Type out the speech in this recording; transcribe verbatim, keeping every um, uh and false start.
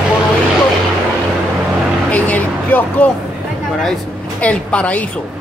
Bonoíto en el kiosco Paraíso. El Paraíso.